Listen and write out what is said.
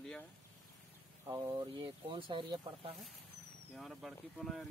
लिया है। और ये कौन सा एरिया पड़ता है? ये हमारा बड़की पोना।